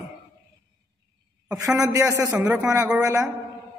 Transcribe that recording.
অপশ্যনত দিয়া আছে চন্দ্ৰকুমাৰ আগৰৱালা।